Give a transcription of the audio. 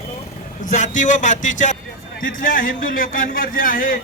जाती व मातीच्या तिथल्या हिंदू लोकांवर जे आहे.